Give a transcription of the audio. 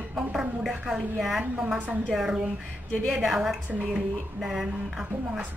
Mempermudah kalian memasang jarum. Jadi ada alat sendiri dan aku mau ngasih.